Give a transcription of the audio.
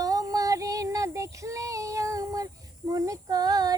তোমারে না দেখলে আমার মন।